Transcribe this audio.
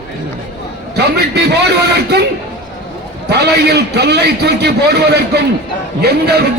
committee போடுவதற்கும் தலையில் கல்லை தூக்கி போடுவதற்கும் எந்த